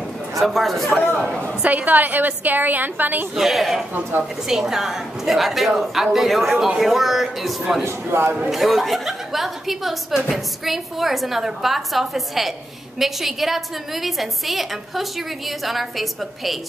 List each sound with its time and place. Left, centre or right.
0.4 s speech: centre
1.0 s speech: centre
1.6 s a woman's voice: right
3.3 s speech: centre
7.8 s speech: right
8.5 s speech: centre